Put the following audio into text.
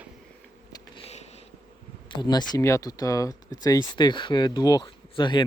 Одна сім'я тут, це із тих двох загинулих.